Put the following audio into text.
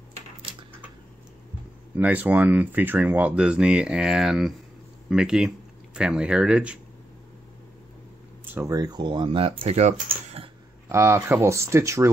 Nice one featuring Walt Disney and Mickey, Family Heritage. So very cool on that pickup. A couple of Stitch.